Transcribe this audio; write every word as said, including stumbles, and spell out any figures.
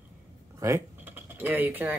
Right? Yeah, you can.